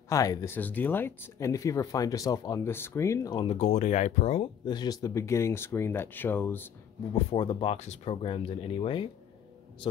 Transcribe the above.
Hi, this is D-Light, and if you ever find yourself on this screen, on the GoldAI Pro, this is just the beginning screen that shows before the box is programmed in any way. So